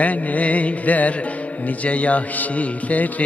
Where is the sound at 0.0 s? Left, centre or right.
Left.